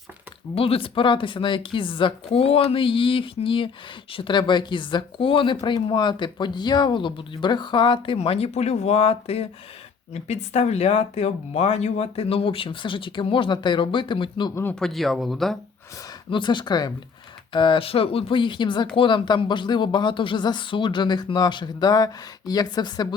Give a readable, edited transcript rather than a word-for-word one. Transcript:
Будуть спиратися на якісь закони їхні, що треба якісь закони приймати, по дьяволу будуть брехати, маніпулювати, підставляти, обманювати. Ну, в общем, все, що тільки можна, те й робитимуть, ну, по дьяволу, да? Ну, це ж Кремль. Що по їхнім законам там, можливо, багато вже засуджених наших, да? І як це все буде.